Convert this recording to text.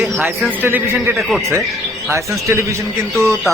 Hisense television যেটা করছে, Hisense television কিন্তু